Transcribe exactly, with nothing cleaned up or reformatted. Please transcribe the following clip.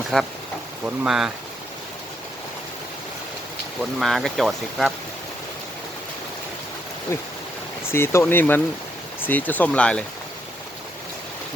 ครับฝนมา ฝนมาก็จอดสิครับ อุ้ย สีโต๊ะนี่เหมือนสีจะส้มลายเลย